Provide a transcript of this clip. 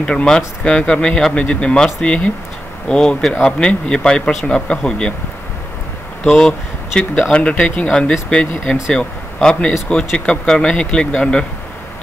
Inter marks करने हैं, आपने जितने मार्क्स लिए हैं वो फिर आपने ये 5% आपका हो गया। तो check the undertaking on this page and save, आपने इसको चेकअप करना है, click the under.